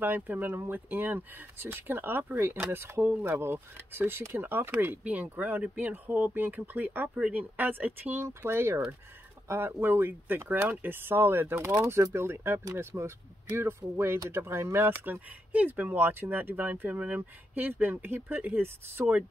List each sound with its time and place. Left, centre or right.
0.0 s speech: right
3.0 s speech: right
3.9 s speech: right
5.0 s speech: right
8.3 s speech: right